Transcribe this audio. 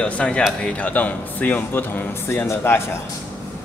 有上下可以调动，适用不同式样的大小。